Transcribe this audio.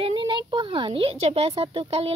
Ini naik pohon. Yuk coba satu kali.